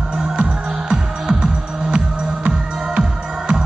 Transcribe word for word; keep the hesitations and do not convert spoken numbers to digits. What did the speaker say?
(no speech)